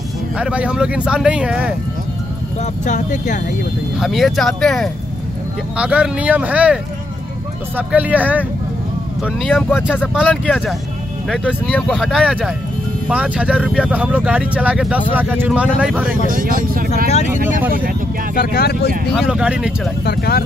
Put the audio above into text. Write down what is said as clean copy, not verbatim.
अरे भाई, हम लोग इंसान नहीं हैं। तो आप चाहते क्या है ये बताइए। हम ये चाहते हैं कि अगर नियम है तो सबके लिए है, तो नियम को अच्छा से पालन किया जाए, नहीं तो इस नियम को हटाया जाए। 5,000 रुपया पे हम लोग गाड़ी चला के 10 लाख का जुर्माना नहीं भरेंगे। सरकार को हम लोग गाड़ी नहीं चलाएंगे। सरकार।